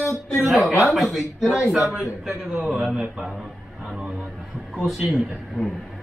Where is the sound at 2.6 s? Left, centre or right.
Centre.